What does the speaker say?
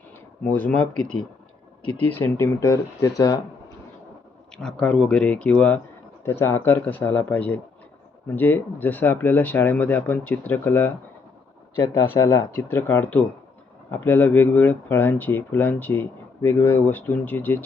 मोजमाप किती, किती सेंटीमीटर त्याचा आकार वगैरे किंवा त्याचा आकार कसा आला पाहिजे. म्हणजे जसं आपल्याला शाळेमध्ये आपण चित्रकलाच्या तासाला चित्र काढतो, आपल्याला वेगवेगळ्या फळांची, फुलांची, वेगवेगळ्या वस्तूंची जे.